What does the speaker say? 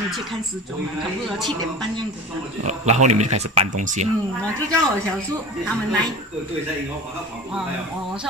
去看时钟了，差不多7点半样子。然后你们就开始搬东西。嗯，我就叫我小叔他们来。哦，我说。